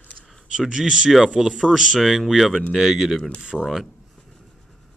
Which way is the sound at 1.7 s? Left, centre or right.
Centre.